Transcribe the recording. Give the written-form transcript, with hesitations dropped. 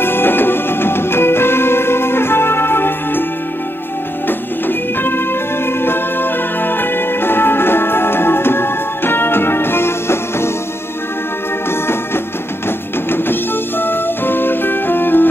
(no speech)